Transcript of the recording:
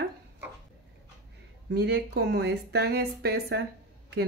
Mire cómo es tan espesa que